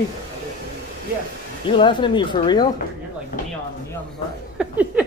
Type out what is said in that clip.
Yeah. You laughing at me for real? You're like neon bright.